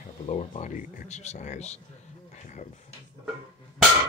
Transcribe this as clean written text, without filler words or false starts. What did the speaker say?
I have a lower body exercise. I have.